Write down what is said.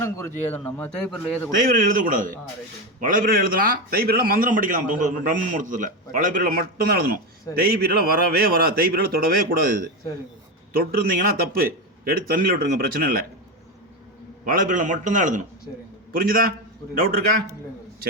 குருஜி எழுதணும், நம்ம தேய்பிறையில் எழுதக்கூடாது. தேய்பிறையில் எழுதக்கூடாது. ரைட்டு. வளர்பிறையில் எழுதலாம், தேய்பிறையில் மந்திரம் படிக்கலாம். பிரம்ம முகூர்த்தத்தில் வளர்பிறையில் மட்டும்தான் எழுதணும். தேய்பிறையில் வரவே வராது. தேய்பிறையில் தொடவே கூடாது. இது சரிங்க. தொட்டிருந்தீங்கன்னா தப்பு, எடுத்து தண்ணியில் விட்டுருங்க, பிரச்சனை இல்லை. வளர்பிறையில் மட்டும்தான் எழுதணும். சரிங்க. புரிஞ்சுதா? டவுட் இருக்கா? இல்லைங்க. சரி.